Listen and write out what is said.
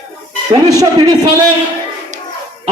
1930 সালে।